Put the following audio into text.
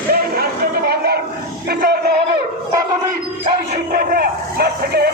এই ভাস্কর্য ভাঙার বিচার না হবে ততদিন এই শিক্ষকরা মাঠ থেকে।